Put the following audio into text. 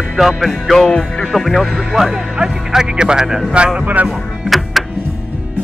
Stuff and go do something else with his life. I can get behind that, but I won't.